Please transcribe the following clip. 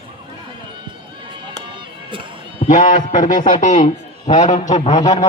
या स्पर्धेसाठी खेळाडूंचे भोजन.